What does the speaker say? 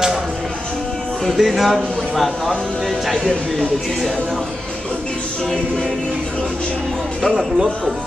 Tự tin hơn và có những cái trải nghiệm gì để chia sẻ với họ? Đó là lớp cũng.